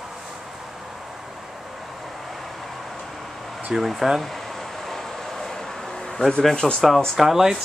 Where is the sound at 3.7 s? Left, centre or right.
Centre.